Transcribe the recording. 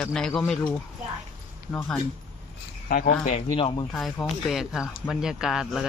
บไหนก็ไม่รู้เนาะค่ะ ขายของแปลกพี่น้องมึง ถ่ายของแปลกค่ะ บรรยากาศแล้วก็